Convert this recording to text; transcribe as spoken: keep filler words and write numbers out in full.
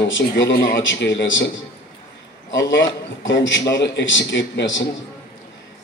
Olsun, yolunu açık eylesin. Allah komşuları eksik etmesin.